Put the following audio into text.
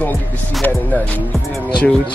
Gonna get to see that or nothing. You feel me? True.